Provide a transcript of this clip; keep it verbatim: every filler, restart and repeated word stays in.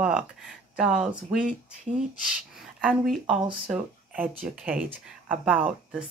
Work. Dolls, we teach and we also educate about the